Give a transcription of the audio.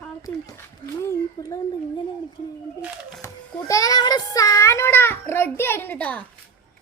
കൂട്ടുകാരെ, നമ്മുടെ സാധനം ഇവിടെ റെഡി ആയിട്ടുണ്ട് കേട്ടോ.